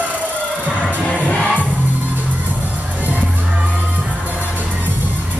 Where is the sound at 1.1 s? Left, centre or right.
Left.